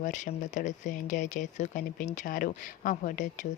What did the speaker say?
వర్షంలో తడుస్తూ ఎంజాయ్ చేస్తూ కనిపించారు. ఆ ఫొటోస్.